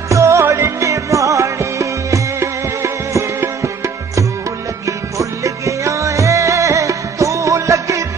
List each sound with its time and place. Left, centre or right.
0.1 s music: right